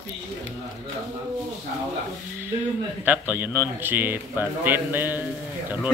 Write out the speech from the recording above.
Tab tom yuav noj ntses pas teb na, cov luaj.